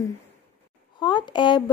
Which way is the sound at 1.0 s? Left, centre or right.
Centre.